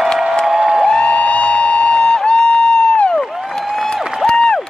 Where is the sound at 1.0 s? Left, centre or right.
Left.